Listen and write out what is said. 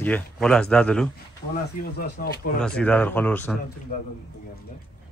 Bolasi dadilu. Bolasiga o'zasidan olib. Bolasiga dadil qolaversin. Dadil bo'lganda.